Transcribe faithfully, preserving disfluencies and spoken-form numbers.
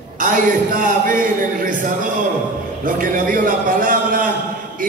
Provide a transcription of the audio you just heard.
Ahí está Abel, el rezador, lo que nos dio la palabra.